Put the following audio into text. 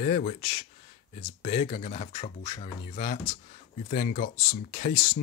Here, which is big. I'm going to have trouble showing you that. We've then got some case